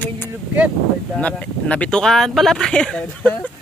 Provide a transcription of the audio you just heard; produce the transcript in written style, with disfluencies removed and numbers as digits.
Nabitukaan pala, pre.